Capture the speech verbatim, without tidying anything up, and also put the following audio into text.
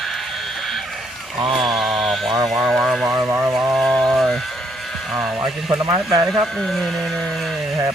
อ่า วายวายวายวายวายวาย อ่าวายกินผลไม้แปลกนะครับนี่นี่นี่นี่แห่